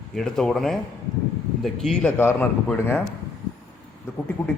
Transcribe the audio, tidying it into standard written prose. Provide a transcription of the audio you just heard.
எடுத்த உடனே இந்த கீழே கார்னருக்கு போயிடுங்க. இந்த குட்டி குட்டி.